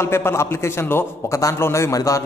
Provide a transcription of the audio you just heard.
Wallpaper అప్లికేషన్లో ఒక దాంట్లో ఉన్నవి మరి దాంట్లో.